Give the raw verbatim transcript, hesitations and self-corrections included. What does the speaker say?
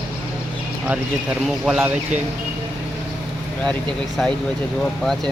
આ રીતે થર્મોકોલ આવે છે. આ રીતે કંઈક સાઈઝ હોય છે. જુઓ, પાંચ.